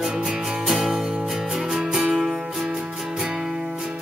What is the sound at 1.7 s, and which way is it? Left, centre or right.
Music, centre.